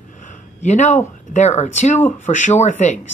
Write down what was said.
You know, there are two for sure things.